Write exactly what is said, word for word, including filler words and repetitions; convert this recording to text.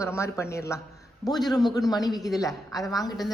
மாதிரி பண்ணிடலாம். பூஜை ரூமுக்குன்னு மணி விற்கிதுல்ல, அதை வாங்கிட்டு வந்து.